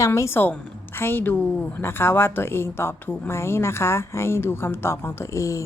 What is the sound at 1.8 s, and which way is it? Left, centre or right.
A woman's voice, left.